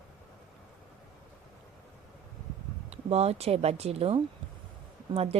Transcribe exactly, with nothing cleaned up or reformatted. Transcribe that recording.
బాగా వచ్చాయి బజ్జీలు. మధ్య.